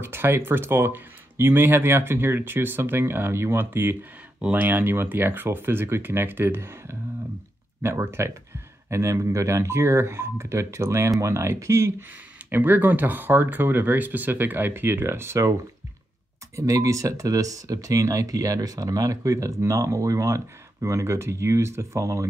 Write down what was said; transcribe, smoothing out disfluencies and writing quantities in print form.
Type, first of all, you may have the option here to choose something. You want the LAN, you want the actual physically connected network type. And then we can go down here and go down to LAN1 IP, and we're going to hard code a very specific IP address. So it may be set to this obtain IP address automatically. That's not what we want. We want to go to use the following.